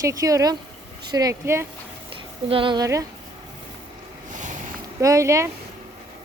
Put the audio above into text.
Çekiyorum sürekli bu danaları. Böyle.